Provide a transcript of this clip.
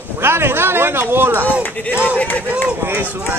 Dale, dale. Buena bola. Es una.